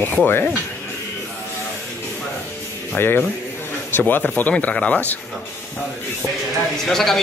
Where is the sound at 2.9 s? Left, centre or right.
Left.